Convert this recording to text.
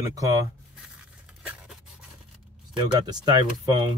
In the car. Still got the styrofoam.